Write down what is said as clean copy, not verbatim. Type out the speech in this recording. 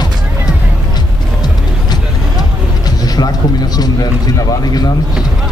Diese Schlagkombinationen werden Sinawali genannt.